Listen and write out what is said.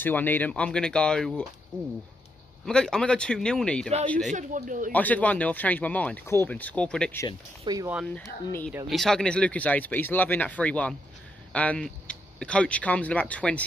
2-1 Needham. I'm going to go. Ooh. I'm gonna go 2-0 Needham, actually. No, you said 1-0. I said 1-0. I've changed my mind. Corbin, score prediction. 3-1 Needham. He's hugging his Lucozades, but he's loving that 3-1. The coach comes in about 20